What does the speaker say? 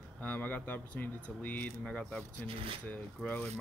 I got the opportunity to lead, and I got the opportunity to grow in